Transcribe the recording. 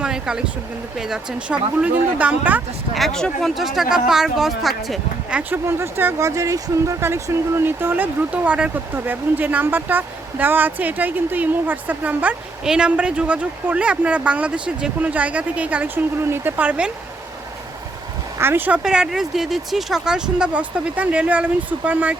মানের কালেকশন কিন্তু পেয়ে যাচ্ছেন। সবগুলো কিন্তু দামটা 150 টাকা পার গজ থাকছে। 150 টাকা গজের এই সুন্দর কালেকশনগুলো নিতে হলে দ্রুত অর্ডার করতে হবে এবং যে নাম্বারটা দেওয়া আছে এটাই কিন্তু imo WhatsApp number. এই নাম্বারে যোগাযোগ করলে আপনারা বাংলাদেশের যে কোনো জায়গা থেকে এই কালেকশনগুলো নিতে পারবেন। আমি শপের অ্যাড্রেস দিয়ে দিচ্ছি, সকাল সন্ধ্যা বস্ত্রবিতান, রেলওয়ে আলামিন সুপার মার্কেট।